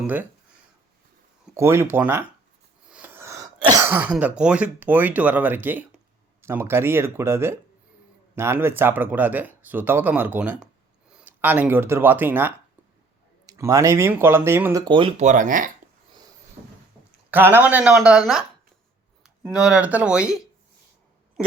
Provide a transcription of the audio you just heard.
வந்து கோயிலுக்கு போனால் அந்த கோயிலுக்கு போயிட்டு வர்ற வரைக்கும் நம்ம கறி எடுக்கக்கூடாது, நான்வெஜ் சாப்பிடக்கூடாது, சுத்தபத்தமாக இருக்கணும். ஆனால் இங்கே ஒருத்தர் பார்த்தீங்கன்னா மனைவியும் குழந்தையும் வந்து கோயிலுக்கு போகிறாங்க. கணவன் என்ன பண்ணுறாருன்னா இன்னொரு இடத்துல போய்.